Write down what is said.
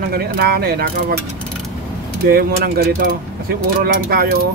ng ganito, na ano eh, nakapag demo ng ganito. Kasi puro lang tayo.